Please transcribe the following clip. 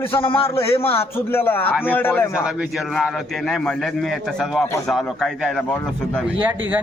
पोलिसांना मारलं, हे मा हात सुजलेला, हात आम्ही मोडलेला आहे. पोलिसाला विचारून आलो, ते नाही म्हणले. मी तसाच वापस आलो, काही द्यायला बोललो सुद्धा नाही. या ठिकाणी.